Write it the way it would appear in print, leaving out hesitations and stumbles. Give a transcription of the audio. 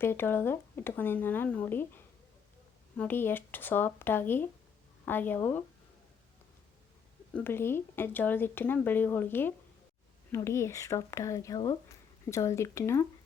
Plate ಒಳಗೆ ಇಟ್ಕೊಂಡಿನಿ ನಾನು. ನೋಡಿ ನೋಡಿ ಎಷ್ಟು ಸಾಫ್ಟಾಗಿ ಆಗ್ಯಾವು ಬಿಳಿ ಜೋಳದ ಹಿಟ್ಟಿನ ಬಿಳಿ ಹೋಳ್ಗೆ. ನೋಡಿ ಎಷ್ಟು ಸಾಫ್ಟಾಗಿ ಆಗ್ಯಾವು ಜೋಳದ ಹಿಟ್ಟಿನ.